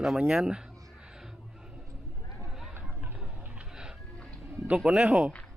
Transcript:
La mañana. Don Conejo.